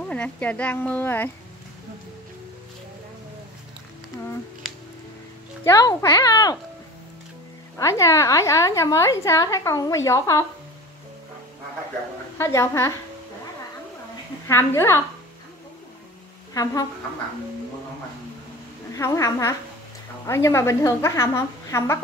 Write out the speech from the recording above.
Rồi nè, trời đang mưa rồi. Ừ. Chú khỏe không? Ở nhà mới thì sao? Thấy con bị dột không? Hết dột hả? Hầm dữ không? Hầm không? Không hầm hả? Nhưng mà bình thường có hầm không? Hầm bắt.